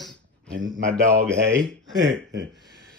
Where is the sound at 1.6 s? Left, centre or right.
Centre.